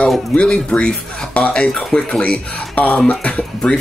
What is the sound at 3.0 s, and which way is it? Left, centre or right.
Speech, left.